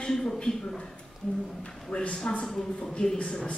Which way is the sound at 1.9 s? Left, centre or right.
Left.